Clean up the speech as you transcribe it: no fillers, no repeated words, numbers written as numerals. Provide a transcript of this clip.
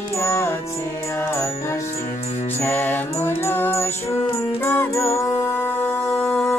আছে আকাশে শ্যামল সুন্দর।